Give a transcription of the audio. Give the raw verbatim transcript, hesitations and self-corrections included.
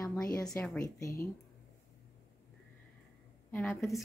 Family is everything. And I put this